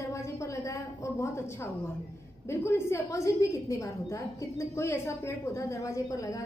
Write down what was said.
दरवाजे पर लगाया और बहुत अच्छा हुआ। बिल्कुल इससे अपोजिट भी कितनी बार होता है, कितने कोई ऐसा पेड़ पौधा दरवाजे पर लगा।